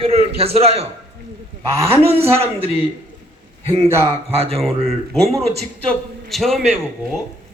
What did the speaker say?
를 개설하여 많은 사람들이 행자 과정을 몸으로 직접 체험해보고.